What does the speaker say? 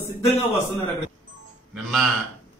సిద్ధంగా వస్తున్నారు అక్కడ. నిన్న.